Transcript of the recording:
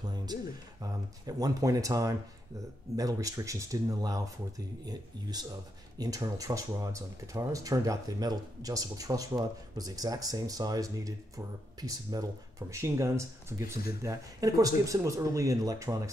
Planes. Really? At one point in time, the metal restrictions didn't allow for the use of internal truss rods on guitars. Turned out the metal adjustable truss rod was the exact same size needed for a piece of metal for machine guns, so Gibson did that. And of course, Gibson was early in electronics.